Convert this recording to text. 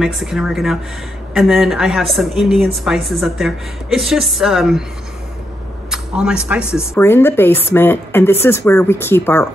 Mexican oregano. And then I have some Indian spices up there. It's just all my spices. We're in the basement, and this is where we keep our